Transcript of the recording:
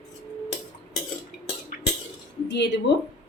দিয়ে দেব।